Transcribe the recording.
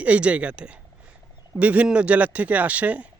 এই জায়গাতে বিভিন্ন জেলার থেকে আসে।